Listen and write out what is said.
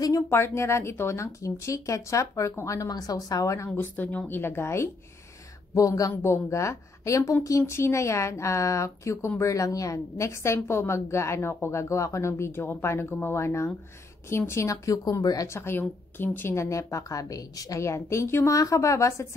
Pwede nyo partneran ito ng kimchi, ketchup, or kung ano mang sausawan ang gusto nyong ilagay. Bonggang-bongga. Ayan pong kimchi na yan, cucumber lang yan. Next time po, gagawa ko ng video kung paano gumawa ng kimchi na cucumber at saka yung kimchi na nepa cabbage. Ayan. Thank you mga kababas. At